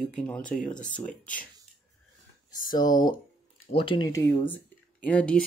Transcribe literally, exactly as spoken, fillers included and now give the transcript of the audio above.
You can also use a switch. So what you need to use in a D C.